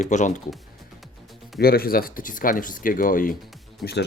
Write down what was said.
W porządku. Biorę się za dociskanie wszystkiego i myślę,